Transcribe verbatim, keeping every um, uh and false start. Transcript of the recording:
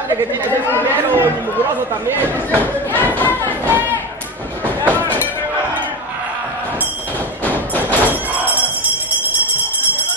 Que tienes es culero y mugroso también.